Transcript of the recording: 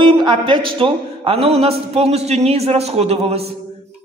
Опять, что оно у нас полностью не израсходовалось.